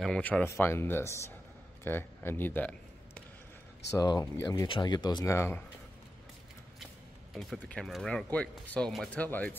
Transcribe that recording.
I'm gonna try to find this. Okay, I need that. So I'm gonna try to get those now. I'm gonna flip the camera around real quick. So my taillights.